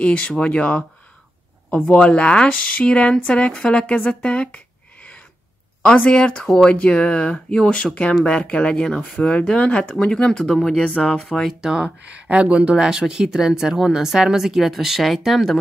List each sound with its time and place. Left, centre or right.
0.0 s speech: centre
2.0 s speech: centre
5.9 s speech: left
11.6 s speech: centre